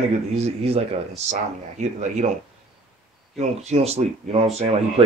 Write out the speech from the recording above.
He's like an insomniac. He don't sleep. You know what I'm saying? Like he